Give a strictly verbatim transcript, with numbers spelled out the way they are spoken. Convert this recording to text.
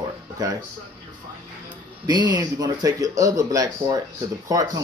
Okay. Then you're gonna take your other black part, 'cause the part comes